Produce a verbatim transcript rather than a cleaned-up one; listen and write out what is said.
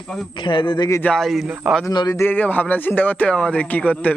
খেয়ে দিয়ে দেখি যাই, হয়তো নদীর দিকে গিয়ে ভাবনা চিন্তা করতে হবে আমাদের কি করতে হবে।